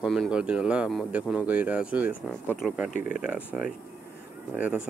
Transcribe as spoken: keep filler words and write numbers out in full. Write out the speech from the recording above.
Comment गरिदिनु होला। म देखाउन गइरहेको छु यसमा कत्रो काटी गइरहेछ है। हेर्न।